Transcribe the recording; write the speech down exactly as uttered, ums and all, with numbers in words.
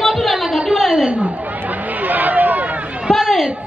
Moo tudd naka? Dimbale leen ma. Parade.